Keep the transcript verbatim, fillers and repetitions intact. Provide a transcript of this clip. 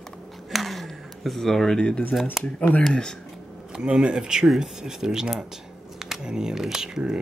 This is already a disaster. Oh, there it is. The moment of truth, if there's not any other screw.